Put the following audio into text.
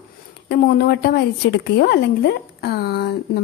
ഇത് 3 വട്ടം അരിച്ചെടുക്കുകയോ അല്ലെങ്കിൽ.